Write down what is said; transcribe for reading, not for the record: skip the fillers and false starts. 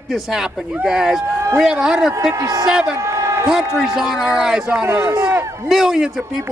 This happen, you guys. We have 157 countries on our eyes on us. Millions of people.